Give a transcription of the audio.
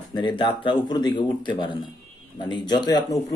আপনার এই দাঁতটা উপরের দিকে উঠতে পারে না, মানে যতই আপনি উপরে।